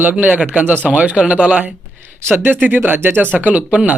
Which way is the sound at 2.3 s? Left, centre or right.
Right.